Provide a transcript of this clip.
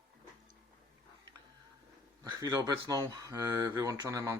Na chwilę obecną wyłączone mam.